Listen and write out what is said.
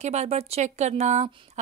के बार बार चेक करना।